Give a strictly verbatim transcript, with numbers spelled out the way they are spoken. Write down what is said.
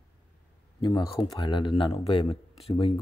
Nhưng mà không phải là lần nào nó cũng về, mà mình.